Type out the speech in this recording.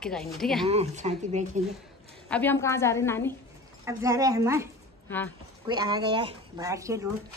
के जाएंगे, ठीक है? हाँ, शांति बैठेंगे। अभी हम कहाँ जा रहे हैं नानी? अब जा रहे हैं हम। हाँ। कोई आ गया बाहर से लोग।